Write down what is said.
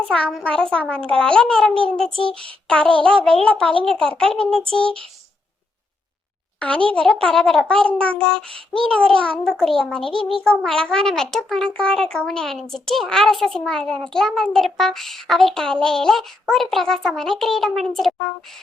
மர சாமான்களால நிரம்பி இருந்துச்சு. தரையில வெள்ளை பளிங்கு கற்கள் மின்னுச்சு. அனைவரும் பரபரப்பா இருந்தாங்க. மீனவரின் அன்புக்குரிய மனைவி மிகவும் அழகான மற்றும் பணக்கார கவுனை அணிஞ்சிட்டு அரச சிம்மாசனத்துல அமர்ந்திருப்பா. அவள் தலையில ஒரு பிரகாசமான கிரீடம் அணிஞ்சிருப்பா.